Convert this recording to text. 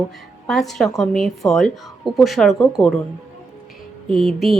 5 রকমের ফল উপসর্গ করুন। এই দিন।